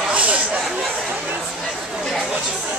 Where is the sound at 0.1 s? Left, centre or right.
Right.